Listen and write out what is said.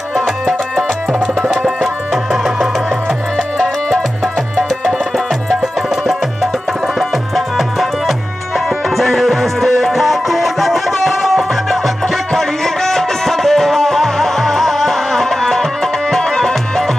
جنهن رستي کان تون لنگهندو اک کڻي نه ڏسندو آ.